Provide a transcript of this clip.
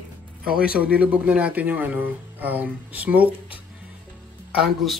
Okay, so nilubog na natin yung smoked Angus.